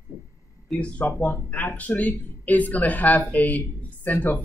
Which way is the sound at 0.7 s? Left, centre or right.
Centre.